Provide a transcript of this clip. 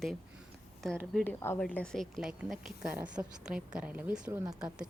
तर व्हिडिओ आवडल्यास एक लाईक नक्की करा, सबस्क्राईब करायला विसरू नका. तर.